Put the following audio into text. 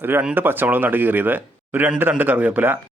ഒരു 2 പച്ചമുളക് നടു കീറിയത്, ഒരു 2 തണ്ട് കറിവേപ്പില.